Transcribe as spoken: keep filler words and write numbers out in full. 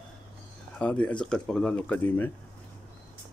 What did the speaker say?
هذه أزقة بغداد القديمة.